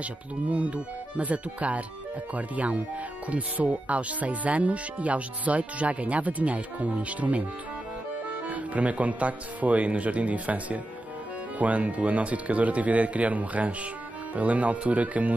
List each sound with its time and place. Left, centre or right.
0.5 s speech: right
8.5 s speech: right